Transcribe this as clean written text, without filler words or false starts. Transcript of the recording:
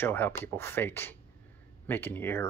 Show how people fake making the error.